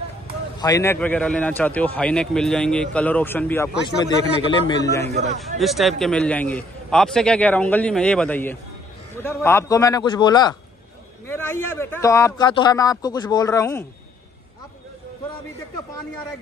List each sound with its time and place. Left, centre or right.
0.6 s a man's voice: centre
5.0 s a man's voice: centre
5.6 s a man's voice: centre